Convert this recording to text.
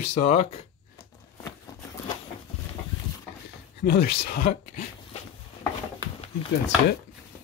Sock. Another sock. I think that's it.